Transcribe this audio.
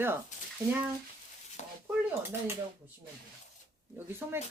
그냥 폴리 원단이라고 보시면 돼요. 여기 소매.